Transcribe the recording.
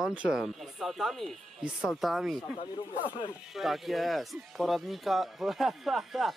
Launchem. I z saltami. I z saltami. Saltami również. Tak jest. Poradnika.